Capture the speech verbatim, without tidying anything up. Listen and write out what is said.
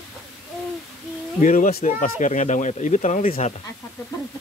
Bieu reuwas teu pas keur ngadangu eta? Ibu terang ti saha tah? Satu.